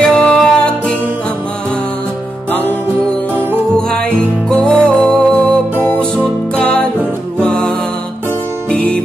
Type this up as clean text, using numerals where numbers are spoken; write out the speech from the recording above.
Aking Ama ang buong buhay ko, puso't kaluluwa. Di